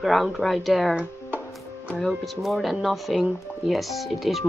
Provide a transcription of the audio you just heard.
Ground right there. I hope it's more than nothing. Yes, it is.